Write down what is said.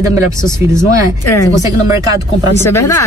Melhor pros seus filhos, não é? É. Você consegue ir no mercado comprar tudo Isso é verdade.